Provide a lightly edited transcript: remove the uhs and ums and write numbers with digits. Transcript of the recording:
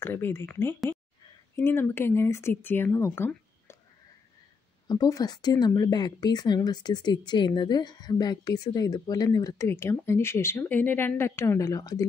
Subscribe ചെയ്തേക്കണേ. ഇനി നമുക്ക് എങ്ങനെ സ്റ്റിച്ച് ചെയ്യാമെന്ന് നോക്കാം. അപ്പോൾ ഫസ്റ്റ് നമ്മൾ ബാക്ക് പീസാണ് ഫസ്റ്റ് സ്റ്റിച്ച് ചെയ്യുന്നത്. ബാക്ക് പീസ് ഇതുപോലെ നിവർത്തി വെക്കാം. അതിനുശേഷം ഇതിന് രണ്ടറ്റം ഉണ്ടല്ലോ, അതിൽ